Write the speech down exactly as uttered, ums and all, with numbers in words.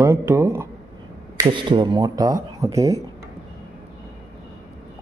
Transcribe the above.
Going to test the motor. Okay.